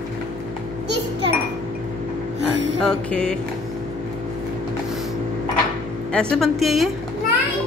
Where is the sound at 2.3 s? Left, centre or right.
Right.